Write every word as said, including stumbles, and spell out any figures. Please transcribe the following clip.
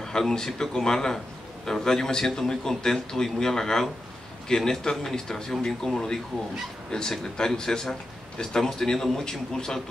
Al municipio de Comala, la verdad yo me siento muy contento y muy halagado que en esta administración, bien como lo dijo el secretario César, estamos teniendo mucho impulso al